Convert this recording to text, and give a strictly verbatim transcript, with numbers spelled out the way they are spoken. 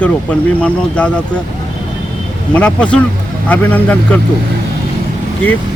करू, पण मी मनोज दादाचं मनापासून अभिनंदन करतो की.